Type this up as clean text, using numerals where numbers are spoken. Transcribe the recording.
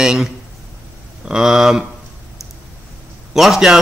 Lost